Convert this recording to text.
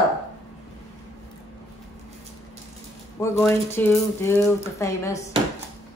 We're going to do the famous.